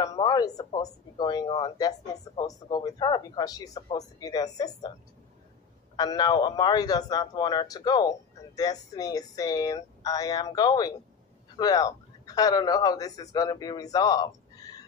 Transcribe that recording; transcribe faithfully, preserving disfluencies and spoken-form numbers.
Amari is supposed to be going on. Destiny's supposed to go with her because she's supposed to be the assistant. And now Amari does not want her to go. And Destiny is saying, I am going. Well, I don't know how this is gonna be resolved.